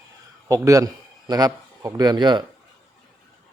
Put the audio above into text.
6 เดือนนะครับ 6 เดือนก็